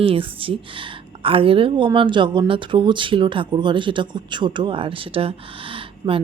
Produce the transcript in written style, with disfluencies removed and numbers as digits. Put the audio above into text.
এসেছি। আগেরও আমার জগন্নাথ প্রভু ছিল ঠাকুর ঘরে, সেটা খুব ছোট, আর সেটা মানে।